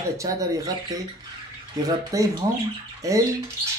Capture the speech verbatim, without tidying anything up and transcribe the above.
الشادر يغطي يغطي لهم. ال.